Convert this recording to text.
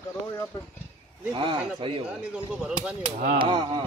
करो या फिर हाँ सही है, नहीं तो उनको भरोसा नहीं होगा। हाँ।